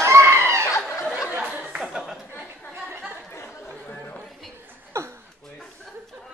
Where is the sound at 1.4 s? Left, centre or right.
Right.